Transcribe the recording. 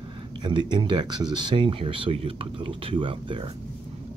And the index is the same here, so you just put little 2 out there.